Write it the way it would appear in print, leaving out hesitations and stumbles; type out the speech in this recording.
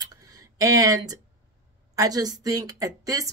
And I just think at this